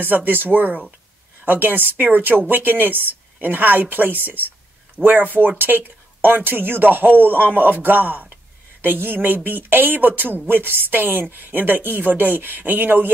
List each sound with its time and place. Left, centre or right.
0.0 s speech: right